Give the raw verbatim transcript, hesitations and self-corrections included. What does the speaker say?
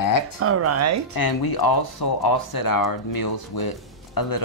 All right. And we also offset our meals with a little.